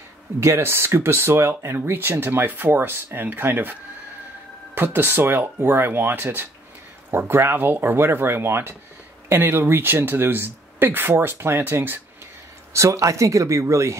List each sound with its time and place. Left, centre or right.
0.4 s speech: right
4.7 s speech: right
12.7 s speech: right